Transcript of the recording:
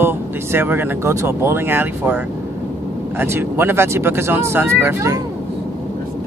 They said we're gonna go to a bowling alley for one of Auntie Becca's own son's birthday.